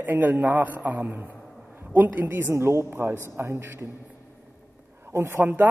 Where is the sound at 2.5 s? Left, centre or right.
Right.